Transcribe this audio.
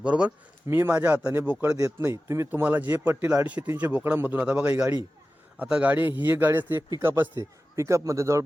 बरोबर. मी माझ्या हाताने बोकड देत नाही. तुम्हाला जे पट्टील 250-300 बोकडांमधून. आता बघा ही गाडी, आता गाडी ही एक गाडी असते, एक पिकअप असते. पिकअपमध्ये जवळ.